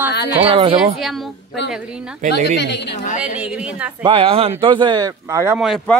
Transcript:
¿Cómo la conocemos? Decíamos Pelegrina. Pelegrina. Pelegrina. Vaya, ajá, entonces hagamos espacio.